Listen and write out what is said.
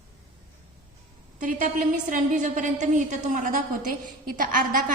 तर इथं आपलं मिश्रण भिजोपर्यंत मी इथं तुम्हाला दाखवते. इथं अर्धा